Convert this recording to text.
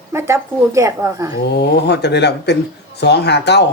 มาจับคู่แยกออกค่ะ โอ้จะได้แล้วมันเป็น259